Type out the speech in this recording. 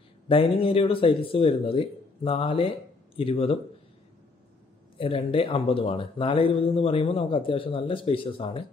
Dining ഏരിയയുടെ size വരുന്നത് 4.20 2.50. 4.20 എന്ന് പറയുമ്പോൾ നമുക്ക് അത്യാവശ്യം നല്ല സ്പേഷ്യസ് ആണ്.